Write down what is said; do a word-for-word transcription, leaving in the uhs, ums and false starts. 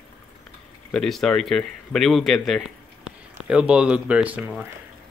But it's darker. But it will get there. It'll both look very similar.